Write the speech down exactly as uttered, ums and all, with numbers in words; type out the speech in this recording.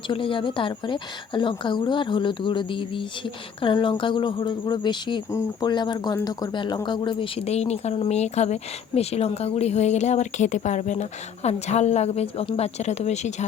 চলে যাবে। তারপরে লঙ্কা গুঁড়ো আর হলুদ গুঁড়ো দিয়ে দিয়েছি, কারণ লঙ্কা গুঁড়ো হলুদ গুঁড়ো বেশি পড়লে আবার গন্ধ করবে। আর লঙ্কা গুঁড়ো বেশি দেইনি, কারণ মেয়ে খাবে, বেশি লঙ্কা গুঁড়ি হয়ে গেলে আবার খেতে পারবে না, আর ঝাল লাগবে, বাচ্চারা তো বেশি ঝাল।